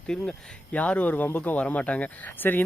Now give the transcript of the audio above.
திருங்க யாரும் ஒரு வம்புக்கும் வரமாட்டாங்க. சரி.